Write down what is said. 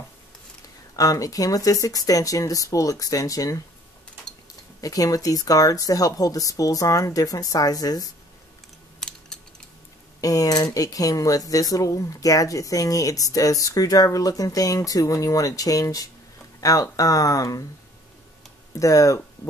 It came with this extension, the spool extension. It came with these guards to help hold the spools on, different sizes. And it came with this little gadget thingy. It's a screwdriver looking thing to when you want to change out the